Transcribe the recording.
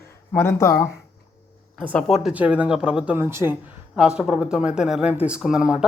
మరింత సపోర్ట్ ఇచ్చే విధంగా ప్రభుత్వం నుంచి రాష్ట్ర ప్రభుత్వం అయితే నిర్ణయం తీసుకుందనమాట.